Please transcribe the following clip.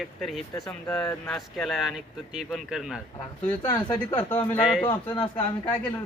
एकतर हिथं समजा नाश केलाय आणि तू ती पण करणार. अरे तुझ्या चांगल्यासाठी करतो आम्ही. तो आमचा नाश का? आम्ही काय केलं?